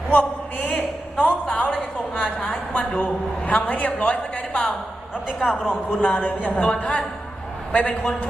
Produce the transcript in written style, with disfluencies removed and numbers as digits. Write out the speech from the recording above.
ว่าพรุ่งนี้น้องสาวเราจะส่งอาชาให้พวกมันดูทำให้เรียบร้อยเข้าใจหรือเปล่า รับที่เก้ากระหม่อมทูลลาเลยพะยะค่ะ ส่วนท่านไปเป็นคน